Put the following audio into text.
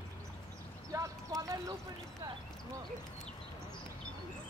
Ja, banan lopen inte.